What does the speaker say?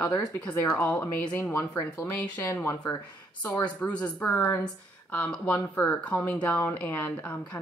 Others because they are all amazing. One for inflammation, one for sores, bruises, burns, one for calming down and kind